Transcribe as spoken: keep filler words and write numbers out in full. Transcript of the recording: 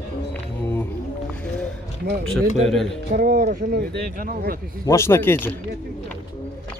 Көрсөтүп кое берели. Чарба бар, ошону. Машина K G.